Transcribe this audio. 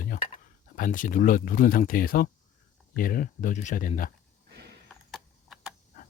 반드시 누른 상태에서 얘를 넣어 주셔야 된다.